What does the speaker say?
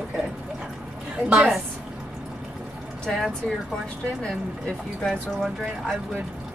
Okay. And Jess, to answer your question, and if you guys are wondering, I would